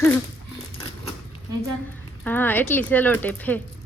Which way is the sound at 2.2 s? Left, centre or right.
Centre.